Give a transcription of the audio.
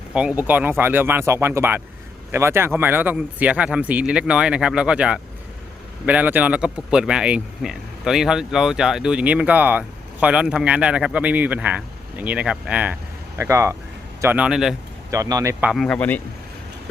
ของอุปกรณ์ของฝาเรือประมาณ2,000กว่าบาท แต่ว่าจ้างเขาใหม่แล้วก็ต้องเสียค่าทำสีเล็กน้อยนะครับแล้วก็จะ เวลาเราจะนอนเราก็เปิดมาเองเนี่ยตอนนี้ถ้าเราจะดูอย่างนี้มันก็คอยร้อนทำงานได้นะครับ ก็ไม่มีปัญหาอย่างนี้นะครับ แล้วก็จอดนอนได้เลย จอดนอนในปั๊มครับวันนี้